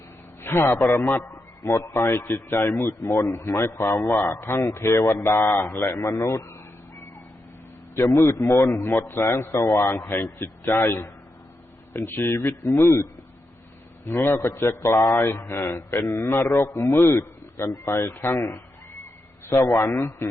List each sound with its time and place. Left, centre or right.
0.4 s a man's voice: left
6.0 s a man's voice: left
7.9 s a man's voice: left